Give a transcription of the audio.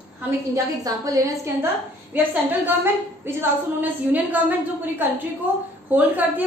हम एक इंडिया का एग्जांपल ले रहे हैं इसके अंदर। We have central government which is also known as union government, जो पूरी कंट्री को होल्ड करती है।